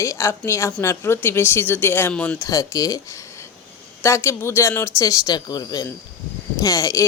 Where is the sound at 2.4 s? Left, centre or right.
Left.